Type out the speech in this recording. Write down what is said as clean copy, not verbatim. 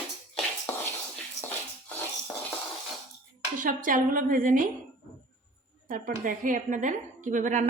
তো সব চালগুলো ভেজে নিই, তারপর দেখাই আপনাদের কিভাবে রান্না।